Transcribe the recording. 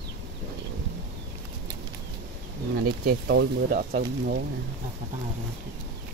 អានេះចេះតូចមើលទៅអត់សូវងង។ អត់តាំង។